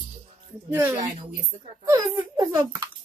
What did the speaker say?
Yeah. Try no waste the cracker.